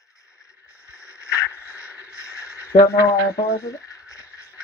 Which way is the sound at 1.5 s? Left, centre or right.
Right.